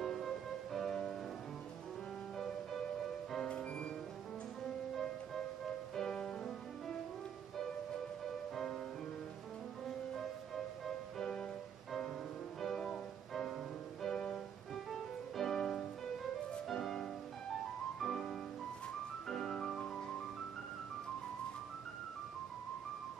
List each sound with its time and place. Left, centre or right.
0.0 s music: centre
2.3 s music: centre
3.4 s music: centre
5.9 s music: centre
9.8 s music: centre
12.5 s music: centre